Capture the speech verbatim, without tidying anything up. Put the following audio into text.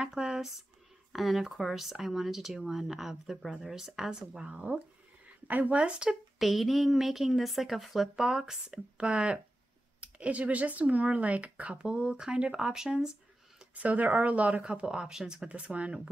Necklace. And then of course I wanted to do one of the brothers as well. I was debating making this like a flip box, but it was just more like couple kind of options. So there are a lot of couple options with this one.